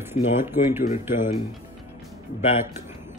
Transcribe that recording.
Not going to return back.